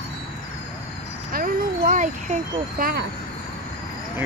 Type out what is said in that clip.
I don't know why I can't go fast.